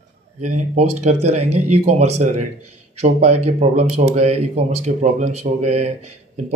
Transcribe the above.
यानी पोस्ट करते रहेंगे ई कॉमर्स से रिलेटेड। शॉपिफाई के प्रॉब्लम्स हो गए, ई कॉमर्स के प्रॉब्लम्स हो गए।